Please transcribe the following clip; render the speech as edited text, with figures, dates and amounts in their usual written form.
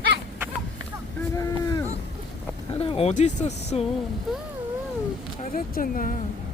하랑, 하랑 어디 있었어? 맞았잖아.